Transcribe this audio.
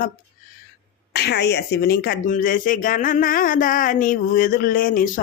అయ్యా శివుని ఖడ్గం చేసే గణనాదా నీవు ఎదురులేని.